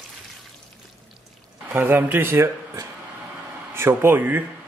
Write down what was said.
把咱们这些小鲍鱼。